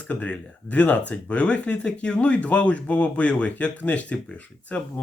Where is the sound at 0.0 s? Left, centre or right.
Left.